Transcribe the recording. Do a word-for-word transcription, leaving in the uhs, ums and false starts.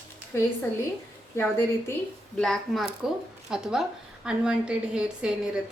ಫೇಸಲ್ಲಿ ಯಾವುದೇ ರೀತಿ black mark ಅಥವಾ ಅನ್ವಾಂಟೆಡ್ ಹೇರ್ಸ್ ಏನಿರುತ್ತೆ.